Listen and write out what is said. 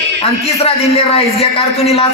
आणि तिसरा दिनले राईस घ्या कारतुनी.